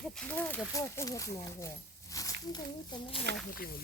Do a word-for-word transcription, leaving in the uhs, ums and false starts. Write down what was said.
เฮ็ดมาก็พ่อจะเฮ็ดมาแหละ มันก็มีแต่แนวว่าเฮ็ดหน่อย